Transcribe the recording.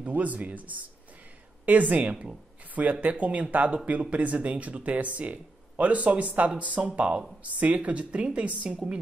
Duas vezes. Exemplo, que foi até comentado pelo presidente do TSE. Olha só o estado de São Paulo, cerca de 35